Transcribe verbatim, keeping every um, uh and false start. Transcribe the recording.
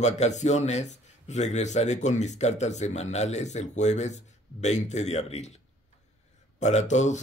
Vacaciones regresaré con mis cartas semanales el jueves veinte de abril. Para todos.